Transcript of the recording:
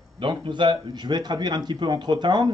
Donc, je vais traduire un petit peu entre-temps.